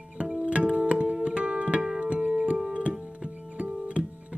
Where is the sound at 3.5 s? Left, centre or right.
Right.